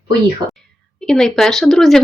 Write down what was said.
Поїхали! І найперше, друзі,